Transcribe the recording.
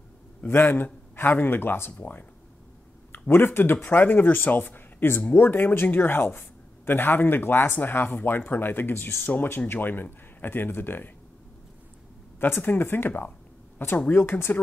than having the glass of wine? What if the depriving of yourself is more damaging to your health than having the glass and a half of wine per night that gives you so much enjoyment at the end of the day? That's a thing to think about. That's a real consideration.